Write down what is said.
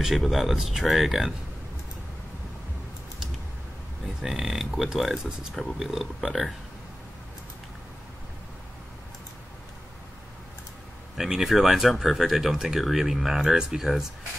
Shape of that. Let's try again. I think width-wise this is probably a little bit better. I mean, if your lines aren't perfect, I don't think it really matters because